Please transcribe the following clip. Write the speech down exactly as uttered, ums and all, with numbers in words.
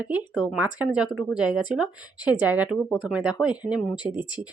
কি। তো মাঝখানে যতটুকু জায়গা ছিল সেই জায়গাটুকু প্রথমে দেখো এখানে মুছে দিচ্ছি।